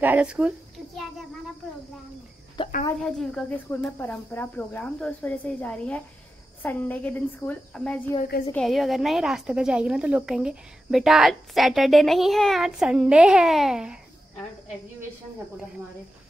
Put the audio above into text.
आज स्कूल? क्योंकि आज हमारा प्रोग्राम है। तो आज है जीविका के स्कूल में परंपरा प्रोग्राम, तो उस वजह से ये जा रही है संडे के दिन स्कूल। अब मैं जीविका से कह रही हूँ अगर ना ये रास्ते पे जाएगी ना तो लोग कहेंगे बेटा आज सैटरडे नहीं है, आज संडे है। आज एग्जीबिशन है पूरा हमारे।